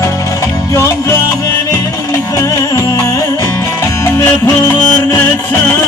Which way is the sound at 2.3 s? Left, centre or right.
Left.